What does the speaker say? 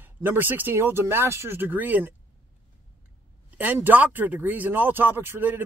Number 16, he holds a master's degree and doctorate degrees in all topics related to